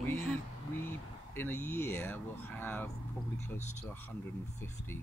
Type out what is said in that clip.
We in a year will have probably close to 150.